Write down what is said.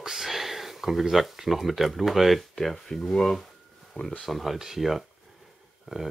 Kommt wie gesagt noch mit der Blu-ray der Figur und ist dann halt hier.